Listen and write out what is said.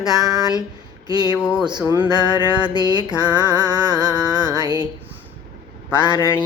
ગાલ કેવો સુંદર દેખાય. પારણી.